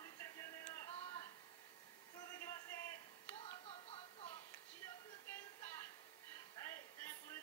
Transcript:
続きまして、視力検査。はい、じゃあこれ。